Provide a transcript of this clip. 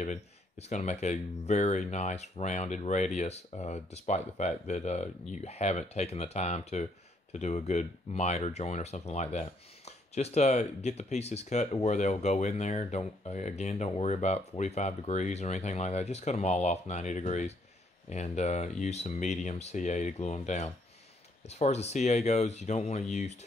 It's going to make a very nice rounded radius, despite the fact that you haven't taken the time to do a good miter joint or something like that. Just get the pieces cut to where they'll go in there. Don't, again, don't worry about 45 degrees or anything like that. Just cut them all off 90 degrees and use some medium CA to glue them down. As far as the CA goes, you don't want to use